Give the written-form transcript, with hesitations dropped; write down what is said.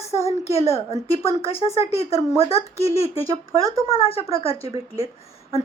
सहन केलं आणि ती पण कशासाठी, तर मदत केली, त्याचे फळ तुम्हाला अशा प्रकारचे भेटलेत. आणि